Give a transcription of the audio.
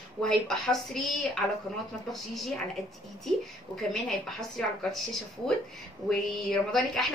وهيبقى حصري على قناة مطبخ جيجي على قد ايدي، وكمان هيبقى حصري على قناة شيشة فود. ورمضانك أحلى.